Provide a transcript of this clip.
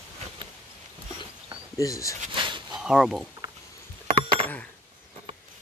This is horrible.